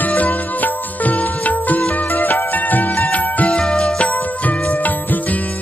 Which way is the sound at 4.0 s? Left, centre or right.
Left.